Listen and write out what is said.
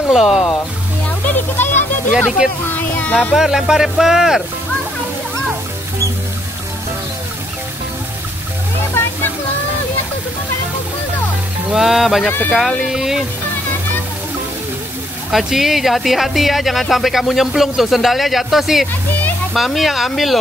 Loh. Ya udah dikit aja ada. Iya dikit. Nah, Per, lempar ya, Per. Ini banyak loh, lihat tuh semua pada kumpul tuh. Wah, banyak sekali. Aci, hati-hati ya, jangan sampai kamu nyemplung tuh, sendalnya jatuh sih. Mami yang ambil loh.